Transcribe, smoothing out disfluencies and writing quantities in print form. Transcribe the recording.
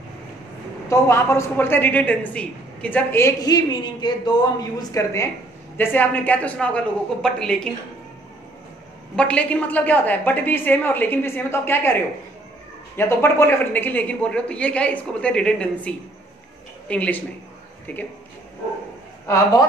तो वहां पर उसको बोलते हैं रिडंडेंसी, कि जब एक ही मीनिंग के दो हम यूज करते हैं। जैसे आपने क्या तो सुना होगा लोगों को, बट लेकिन, बट लेकिन मतलब क्या होता है, बट भी सेम है और लेकिन भी सेम है, तो आप क्या कह रहे हो, या तो बट बोल रहे हो फिर लेकिन लेकिन बोल रहे हो, तो ये क्या है, इसको बोलते हैं रिडंडेंसी इंग्लिश में, ठीक है। बहुत।